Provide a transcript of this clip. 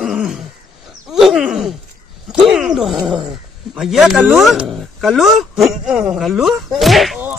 भैया कल्लू, कल्लू, कल्लू।